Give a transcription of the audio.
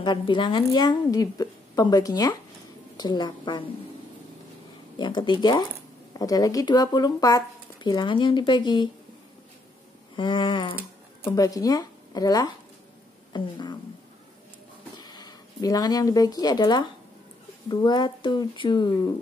Bilangan yang di pembaginya 8. Yang ketiga ada lagi 24, bilangan yang dibagi. Nah, pembaginya adalah 6. Bilangan yang dibagi adalah 27.